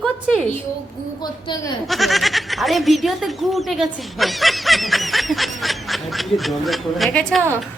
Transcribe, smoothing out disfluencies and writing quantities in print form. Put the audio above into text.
করছিস? ও গু করতে গেছে। আরে ভিডিওতে গু উঠে গেছে, দেখেছো?